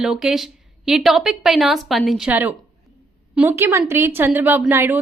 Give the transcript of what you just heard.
లోకేష్ ఈ టాపిక్ పైన స్పందించారు. ముఖ్యమంత్రి చంద్రబాబు నాయుడు.